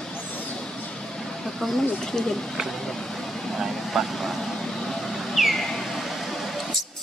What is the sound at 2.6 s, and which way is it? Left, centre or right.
Vehicle, centre.